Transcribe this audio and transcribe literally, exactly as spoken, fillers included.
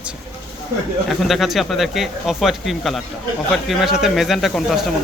এখন দেখাচ্ছি আপনাদেরকে off white cream কালারটা। অফ হোয়াইট ক্রিমের সাথে মেজেন্টা কন্ট্রাস্টের মধ্যে।